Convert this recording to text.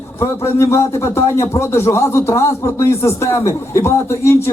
Приймати питання продажу газотранспортної системи і багато інших.